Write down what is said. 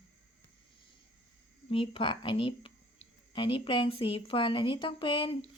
มีผักอันนี้แปรงสีฟัน อันนี้ต้องเป็น